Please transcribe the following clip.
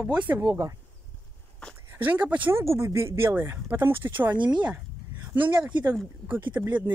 Побойся Бога. Женька, почему губы белые? Потому что что, анемия? Ну, у меня какие-то бледные.